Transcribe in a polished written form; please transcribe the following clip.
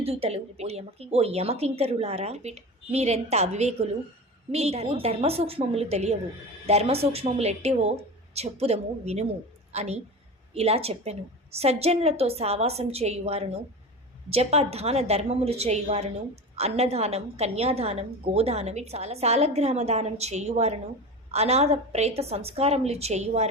దూతలు, ఓ యమకింకరులారా, మీరెంత అవివేకులు! మీకు ధర్మ సూక్ష్మములు తెలియవు. ధర్మ సూక్ష్మములెట్టివో చెప్పుదము వినుము అని ఇలా చెప్పెను. సజ్జనులతో సావాసం చేయువారును, జప దాన ధర్మములు చేయువారును, అన్నదానం, కన్యాదానం, గోదానం, సాలగ్రామదానం చేయువారును, అనాథ ప్రేత సంస్కారములు చేయువారు.